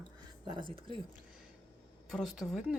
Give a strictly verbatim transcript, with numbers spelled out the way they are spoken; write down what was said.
Зараз відкрию. Просто видно,